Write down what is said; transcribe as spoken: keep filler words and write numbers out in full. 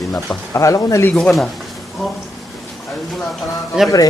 Na pa. Akala ko naligo ka na. Oh. Ayun mo na para Kanya pre.